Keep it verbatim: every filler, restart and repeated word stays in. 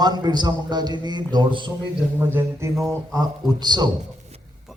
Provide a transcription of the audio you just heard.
ભગવાન બિરસા મુંડાજીની દોઢસોમી જન્મ જયંતિનો આ ઉત્સવ.